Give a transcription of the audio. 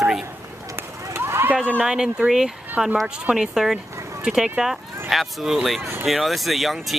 You guys are 9-3 on March 23rd. Did you take that? Absolutely. You know, this is a young team.